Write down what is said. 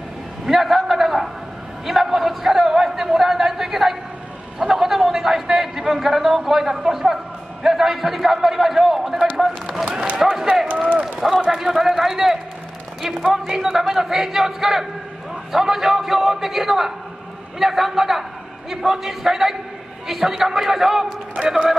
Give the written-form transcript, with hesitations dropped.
皆さん方が今こそ力を合わせてもらわないといけない、そのこともお願いして自分からのご挨拶とします。皆さん一緒に頑張りましょう。お願いします。そしてその先の戦いで日本人のための政治を作る、その状況をできるのが皆さん方日本人しかいない。一緒に頑張りましょう。ありがとうございます。